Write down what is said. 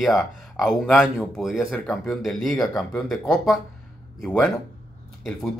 A un año podría ser campeón de liga, campeón de copa. Y bueno, el fútbol.